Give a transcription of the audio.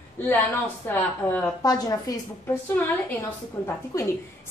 La nostra pagina Facebook personale e i nostri contatti. Quindi.